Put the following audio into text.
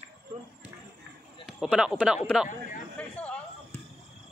Open up, open up, open up.